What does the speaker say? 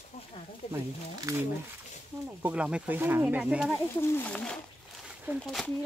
ไหนมีไหม พวกเราไม่เคยหา ไม่เห็น แบบนี้ อะจะว่าเอ๊ะตรงไหน คนเขาชี้